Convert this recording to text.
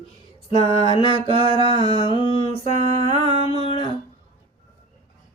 સ્નાન કરાવું સામળા.